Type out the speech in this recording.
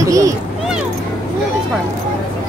কি?